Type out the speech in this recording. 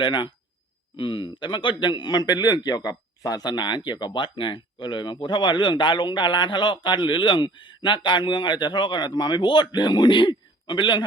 เลยนะ แต่มันก็ยังมันเป็นเรื่องเกี่ยวกับศาสนาเกี่ยวกับวัดไง ก็เลยมาพูดถ้าว่าเรื่องดาราทะเลาะกัน หรือเรื่องนักการเมืองอะไรจะทะเลาะกันอาตมาไม่พูดเรื่องพวกนี้ มันเป็นเรื่อง